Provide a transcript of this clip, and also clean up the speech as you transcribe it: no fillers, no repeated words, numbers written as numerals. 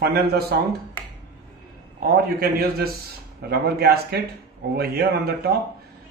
Funnel the sound, or you can use this rubber gasket over here on the top.